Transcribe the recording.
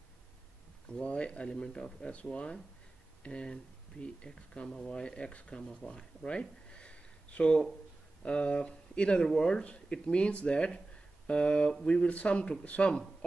Y element of sy and px comma y x comma y, right? So in other words, it means that we will sum.